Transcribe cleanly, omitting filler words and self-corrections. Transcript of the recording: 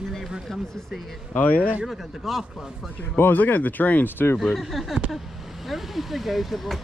The neighborhood comes to see it. Oh yeah? You're looking at the golf club. Well, I was looking at the trains too, but everything's negotiable.